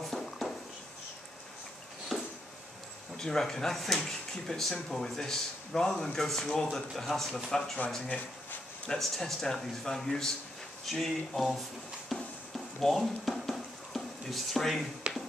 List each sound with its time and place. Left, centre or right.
0.0 s a sound: centre
2.1 s a sound: centre
3.2 s speech: centre
8.1 s speech: left
8.9 s speech: centre
12.1 s music: centre
12.5 s stir: centre